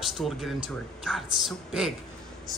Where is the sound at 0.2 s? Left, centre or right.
Centre.